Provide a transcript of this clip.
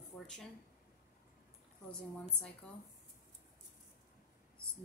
Fortune, closing one cycle.